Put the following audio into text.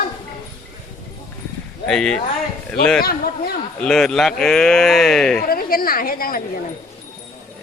ไอ้ เลิศ รถงาม เลิศรักเอ้ย บ่ได้ไปเห็นหน้าเฮ็ดหยังล่ะอีนั่น